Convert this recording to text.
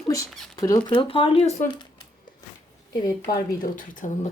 Pırıl pırıl parlıyorsun. Evet, Barbie'yi de oturtalım.